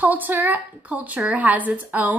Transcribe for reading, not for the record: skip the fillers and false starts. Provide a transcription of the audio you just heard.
Culture has its own